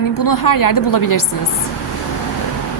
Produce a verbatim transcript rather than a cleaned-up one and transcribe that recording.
Bunu her yerde bulabilirsiniz.